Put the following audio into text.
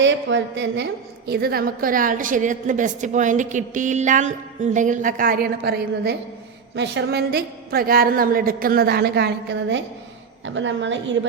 അതേപോലെ തന്നെ ഇത് നമുക്കൊരാളുടെ ശരീരത്തിന് ബെസ്റ്റ് പോയിന്റ് കിട്ടിയില്ല എന്നുണ്ടെങ്കിലുള്ള കാര്യമാണ് പറയുന്നത്. മെഷർമെൻറ്റ് പ്രകാരം നമ്മൾ എടുക്കുന്നതാണ് കാണിക്കുന്നത്. അപ്പോൾ നമ്മൾ